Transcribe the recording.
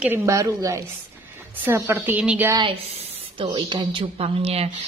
Kirim baru guys. Seperti ini guys. Tuh ikan cupangnya.